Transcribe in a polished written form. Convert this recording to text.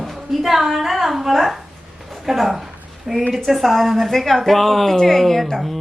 ഇതാണ് നമ്മള് കേട്ടോ മേടിച്ച സാധനം. നേരത്തേക്ക് ആൾക്കാർ പൊട്ടിച്ചു കഴിഞ്ഞു കേട്ടോ.